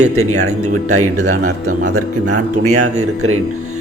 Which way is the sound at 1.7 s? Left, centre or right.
Right.